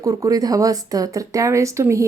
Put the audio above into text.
कुरकुरीत हवं असतं, तर त्यावेळेस तुम्ही.